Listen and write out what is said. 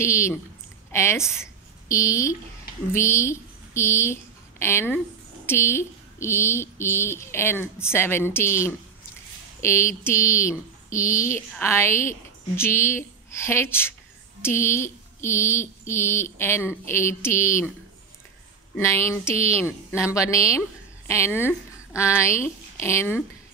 S E V E N T E E N 17. 18 E I G H T E E N 18. 19. Number name N I N.